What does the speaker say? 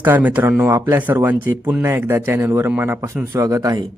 नमस्कार मित्रांनो, आपल्या सर्वांचे पुन्हा एकदा चॅनलवर मनापासून स्वागत आहे.